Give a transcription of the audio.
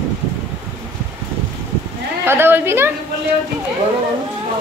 কথা বলবি না?